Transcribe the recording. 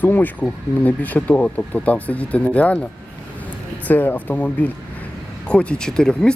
Сумочку, ну, не більше того, тобто там сидіти нереально. Це автомобіль, хоч і чотирьохмісний.